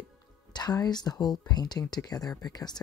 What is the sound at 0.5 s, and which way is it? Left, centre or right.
Speech, left.